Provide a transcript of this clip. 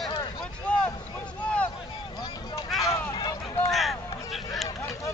Switch left, switch left.